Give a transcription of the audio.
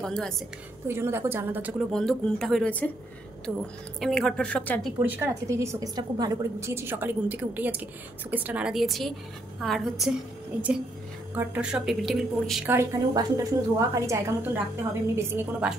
গন্ধ আছে, তো ওই জন্য দেখো জানলা দরজাগুলো বন্ধ, ঘুমটা হয়ে রয়েছে। তো এমনি ঘরটার সব চারদিক পরিষ্কার আছে। তো এই যে শোকেসটা খুব ভালো করে গুছিয়েছি, সকালে ঘুম থেকে উঠেই আজকে শোকেসটা নাড়া দিয়েছি। আর হচ্ছে এই যে ঘরটার সব টেবিল টেবিল পরিষ্কার, এখানেও বাসন টাসন ধোয়া, খালি জায়গা মতন রাখতে হবে, এমনি বেসিংয়ে কোনো বাসন।